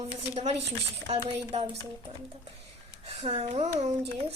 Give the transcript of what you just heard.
Zdecydowaliśmy się, albo jej dałem sobie, nie pamiętam. Halo, gdzie?